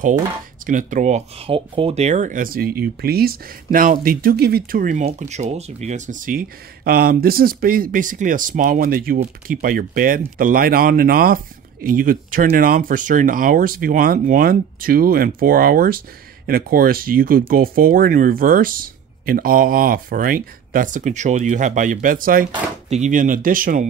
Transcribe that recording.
Cold. It's going to throw a cold air as you please. Now, they do give you two remote controls, if you guys can see. This is basically a small one that you will keep by your bed. The light on and off, and you could turn it on for certain hours if you want. 1, 2, and 4 hours. And of course, you could go forward and reverse and all off, all right? That's the control you have by your bedside. They give you an additional